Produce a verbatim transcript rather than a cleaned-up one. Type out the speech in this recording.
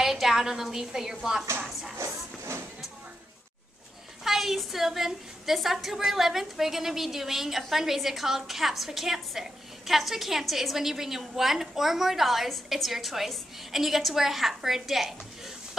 It down on a leaf that your block class has. Hi, East Sylvan. This October eleventh, we're going to be doing a fundraiser called Caps for Cancer. Caps for Cancer is when you bring in one or more dollars, it's your choice, and you get to wear a hat for a day.